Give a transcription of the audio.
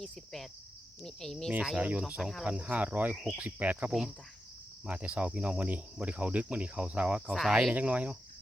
28 เมษายน 2568 ครับผม แม่นจ้ะ มาแต่เช้าพี่น้องมื้อนี้บ่ได้เข้าดึกมื้อนี้เข้าเช้าเข้าสายในจักหน่อยเนาะ